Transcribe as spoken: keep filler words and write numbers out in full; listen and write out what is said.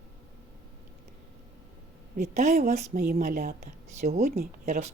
Вітаю вас, мої малята! Сьогодні я розповім.